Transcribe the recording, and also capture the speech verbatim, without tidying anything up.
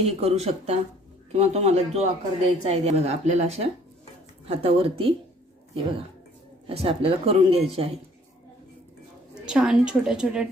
ही करू शकता किंवा तुम्हाला जो आकार द्यायचा आहे. बघा, आपल्याला अशा हातावरती हे बघा असं आपल्याला करून घ्यायचे आहे. छान छोट्या छोट्या.